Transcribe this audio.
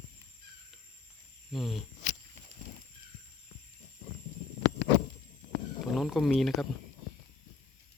นี่ ฝั่งโน้นก็มีนะครับ